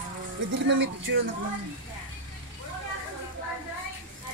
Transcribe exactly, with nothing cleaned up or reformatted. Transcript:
Pwede mami picture na mami.